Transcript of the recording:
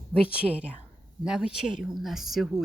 Вечеря. На вечерю у нас сьогодні.